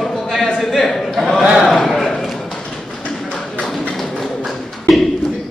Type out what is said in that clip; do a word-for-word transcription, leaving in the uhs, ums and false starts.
ককাই আছে দে।